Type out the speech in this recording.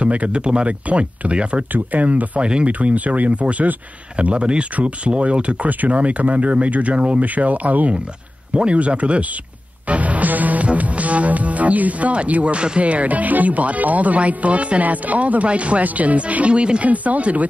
To make a diplomatic point to the effort to end the fighting between Syrian forces and Lebanese troops loyal to Christian Army Commander Major General Michel Aoun. More news after this. You thought you were prepared. You bought all the right books and asked all the right questions. You even consulted with